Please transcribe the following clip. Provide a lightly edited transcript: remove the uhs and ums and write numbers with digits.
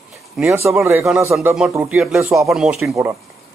નિયત સંબંધ રેખાના સંદર્ભમાં ત્રુટિ એટલે શું? આ પણ મોસ્ટ ઇમ્પોર્ટન્ટ.